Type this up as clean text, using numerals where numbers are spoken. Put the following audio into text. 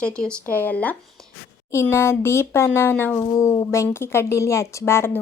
Tuesday ಎಲ್ಲ. ಇನ್ನು ದೀಪನ ನಾವು ಬೆಂಕಿ ಕಡ್ಡೀಲಿ ಹಚ್ಬಾರ್ದು.